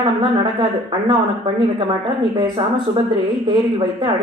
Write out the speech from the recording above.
கல்யாணம்லாம் நடக்காது, அண்ணா உனக்கு பண்ணி வைக்க மாட்டார், நீ பேசாம சுபத்ரையை தேரில் வைத்து.